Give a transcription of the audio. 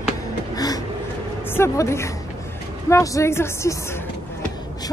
Ça pour des marches d'exercice.